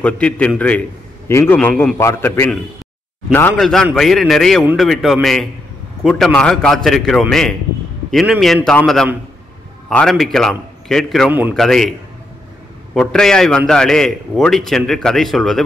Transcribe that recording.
கொத்தி தின்று இங்கும் அங்கும் பார்த்த பின், நாங்கள் தான் வயிறு நிறைய உண்டு விட்டோமே, கூட்டமாக காத்திருக்கிறோமே, இன்னும் ஏன் தாமதம்? ஆரம்பிக்கலாம், கேட்கிறோம் உன் கதையை. ஒற்றையாய் வந்தாலே ஓடிச் சென்று கதை சொல்வது.